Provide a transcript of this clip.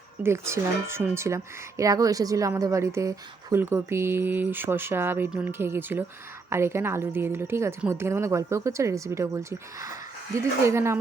দেখছিলাম, শুনছিলাম। এর আগেও এসেছিলো আমাদের বাড়িতে, ফুলকপি, শসা, বিট নুন খেয়ে গেছিলো। আর এখানে আলু দিয়ে দিল, ঠিক আছে। মধ্যিখানে তোমাদের গল্পও করছে আর রেসিপিটাও বলছি। দিদি এখানে।